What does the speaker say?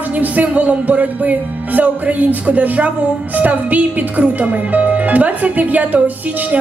Справжнім символом боротьби за українську державу став бій під Крутами. 29 січня.